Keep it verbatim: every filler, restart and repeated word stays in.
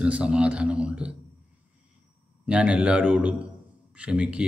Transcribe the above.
സമാധാനമുണ്ട്. ഞാൻ എല്ലാവരോടും ക്ഷമിക്കുകയും.